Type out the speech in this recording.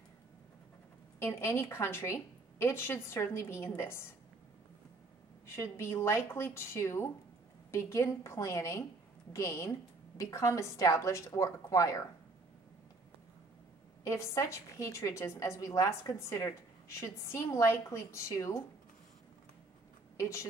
In any country, it should certainly be in this. Should be likely to begin planning, gain, become established, or acquire. If such patriotism as we last considered should seem likely to, it should